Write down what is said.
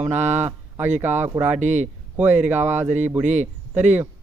आगिका कुऱ्हाडी होय रिगावा जरी बुडी तरी.